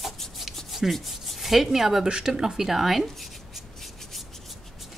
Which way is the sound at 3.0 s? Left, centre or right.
Centre.